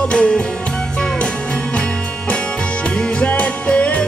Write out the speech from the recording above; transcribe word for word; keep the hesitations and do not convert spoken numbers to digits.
She's acting.